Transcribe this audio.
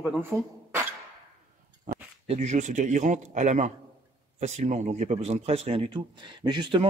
On va dans le fond. Il y a du jeu, ça veut dire il rentre à la main facilement, donc il n'y a pas besoin de presse, rien du tout. Mais justement,